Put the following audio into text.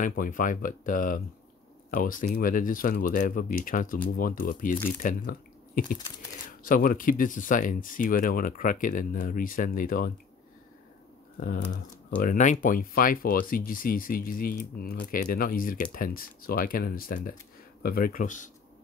9.5, but I was thinking whether this one will there ever be a chance to move on to a PSA 10 or not. So I'm going to keep this aside and see whether I want to crack it and resend later on. But a 9.5 for CGC, okay, they're not easy to get 10s, so I can understand that, but very close.